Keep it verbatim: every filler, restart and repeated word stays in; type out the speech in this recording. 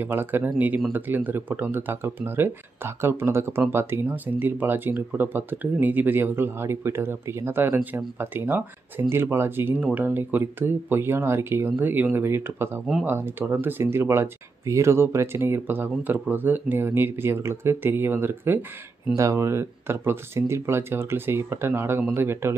வழக்கறிஞர் நீதிமன்றத்தில் இந்த ரிப்போர்ட்டை வந்து தாக்கல் பண்ணார். தாக்கல் பண்ணதுக்கப்புறம் பார்த்தீங்கன்னா செந்தில் பாலாஜியின் ரிப்போர்ட்டை பார்த்துட்டு நீதிபதி அவர்கள் ஆடி போயிட்டார். அப்படி என்ன தான் இருந்துச்சு அப்படின்னு பார்த்தீங்கன்னா, செந்தில் பாலாஜியின் உடல்நிலை குறித்து பொய்யான அறிக்கையை வந்து இவங்க வெளியிட்டிருப்பதாகவும், அதனைத் தொடர்ந்து செந்தில் பாலாஜி வேறு ஏதோ பிரச்சனை இருப்பதாகவும் தற்பொழுது நீதிபதி அவர்களுக்கு தெரிய வந்திருக்கு. இந்த தற்பொழுது செந்தில் பாலாஜி அவர்கள் செய்யப்பட்ட நாடகம் வந்து வெட்ட.